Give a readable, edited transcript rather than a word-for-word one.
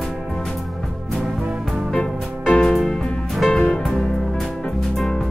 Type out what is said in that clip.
(no speech)